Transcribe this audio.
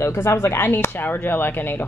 Because I was like, I need shower gel like I need a